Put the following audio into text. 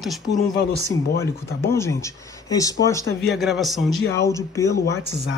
Por um valor simbólico, tá bom, gente? Resposta via gravação de áudio pelo WhatsApp.